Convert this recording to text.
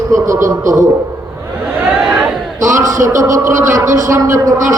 তদন্ত হোক, তার শ্বেতপত্র জাতির সামনে প্রকাশ।